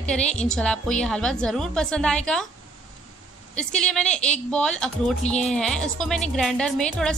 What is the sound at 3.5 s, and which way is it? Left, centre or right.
A woman's voice, centre.